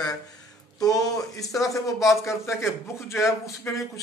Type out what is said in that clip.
है। तो इस तरह से वो बात करता है कि बुक जो है उसमें भी कुछ।